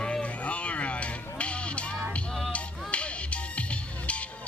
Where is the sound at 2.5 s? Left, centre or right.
Left.